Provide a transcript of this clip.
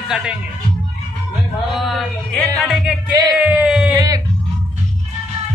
काटेंगे। केक काटेंगे, केक।